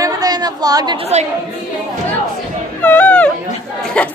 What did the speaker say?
Whenever they're in the vlog, they're just like.